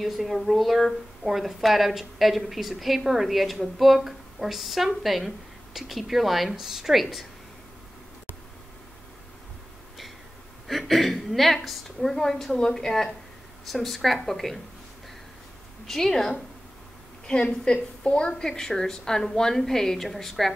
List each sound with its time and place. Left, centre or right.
0.0 s a woman's voice: centre
10.7 s a woman's voice: centre
15.9 s a woman's voice: centre